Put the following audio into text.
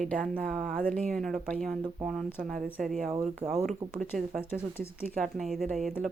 அந்த அதுலேயும் என்னோடய பையன் வந்து போகணுன்னு சொன்னார். சரி, அவருக்கு பிடிச்சது ஃபஸ்ட்டு சுற்றி சுற்றி காட்டினேன். எதில் எதில்.